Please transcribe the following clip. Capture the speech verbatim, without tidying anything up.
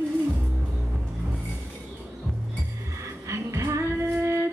I gotta let